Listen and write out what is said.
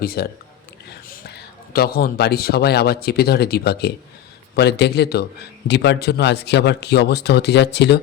Officer. তখন বাড়ির সবাই আবার চেপে ধরে দীপাকে, বলে দেখলে তো দীপার জন্য আজকে আবার কী অবস্থা হতে যাচ্ছিল।